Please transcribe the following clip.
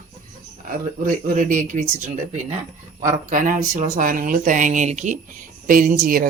റെഡിയാക്കി വെച്ചിട്ടുണ്ട്. പിന്നെ വറക്കാൻ ആവശ്യമുള്ള സാധനങ്ങൾ തേങ്ങയിലേക്ക് പെരിഞ്ചീരകം.